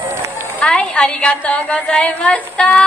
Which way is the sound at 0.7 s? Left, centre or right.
Left.